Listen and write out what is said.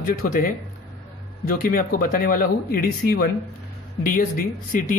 Subject होते हैं जो कि मैं आपको बताने वाला हूँ। EDC 1, DSD, CTM।